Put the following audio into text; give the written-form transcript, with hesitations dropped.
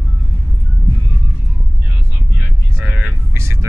Yeah, some VIPs. Our visitor.